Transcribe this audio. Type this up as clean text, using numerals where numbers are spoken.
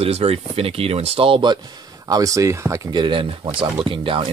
It is very finicky to install, but obviously I can get it in once I'm looking down.